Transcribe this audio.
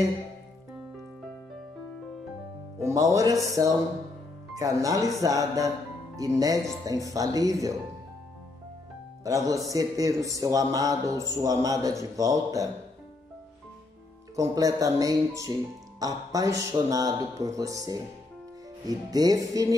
Uma oração canalizada, inédita, infalível, para você ter o seu amado ou sua amada de volta, completamente apaixonado por você e definitivamente.